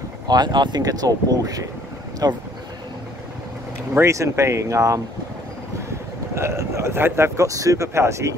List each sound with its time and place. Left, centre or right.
0.3 s speech: right
4.0 s speech: right
6.3 s speech: right